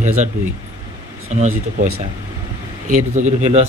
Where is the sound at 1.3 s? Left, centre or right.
Right.